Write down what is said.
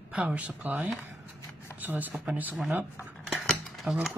Power supply. So let's open this one up real quick.